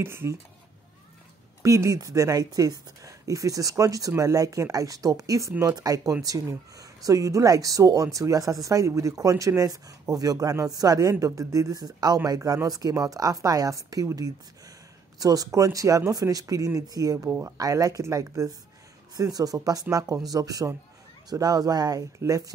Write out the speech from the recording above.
Peel it, then I taste. If it is crunchy to my liking, I stop. If not, I continue. So you do like so until you are satisfied with the crunchiness of your groundnut. So at the end of the day, this is how my groundnuts came out after I have peeled it. It was crunchy. I have not finished peeling it here, but I like it like this since it was for personal consumption. So that was why I left.